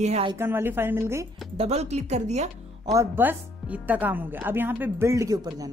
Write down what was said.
ये है आइकन वाली फाइल मिल गई, डबल क्लिक कर दिया और बस इतना काम हो गया। अब यहाँ पे बिल्ड के ऊपर जाना।